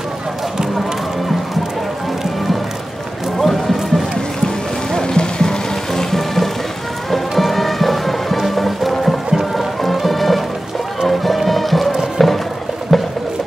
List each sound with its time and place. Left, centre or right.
3.3 s music: centre
4.9 s music: left
5.9 s music: centre
9.3 s music: centre
9.8 s music: centre
12.2 s a sound: centre
12.9 s music: centre